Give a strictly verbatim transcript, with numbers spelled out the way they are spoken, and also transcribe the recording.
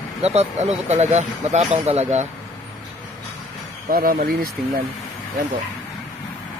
Dapat ano po talaga, matapang talaga para malinis tingnan. Ayan po.